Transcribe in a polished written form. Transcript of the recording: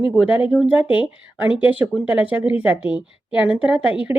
मी गोदाला घेऊन जाते आणि त्या शकुंतलाच्या घरी जाते. त्यानंतर आता इकडे.